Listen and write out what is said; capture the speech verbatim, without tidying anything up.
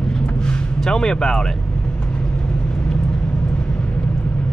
Tell me about it.